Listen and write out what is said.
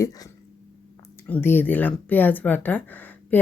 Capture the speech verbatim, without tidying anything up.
দিয়ে দিলাম পেঁয়াজ বাটা।